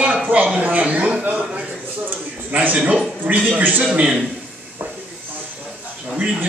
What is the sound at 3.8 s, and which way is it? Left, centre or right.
Speech, right.